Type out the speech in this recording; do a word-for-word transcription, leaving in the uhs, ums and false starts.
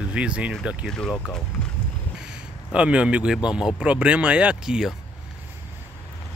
Os vizinhos daqui do local. Ó, meu amigo Ribamar, o problema é aqui, ó.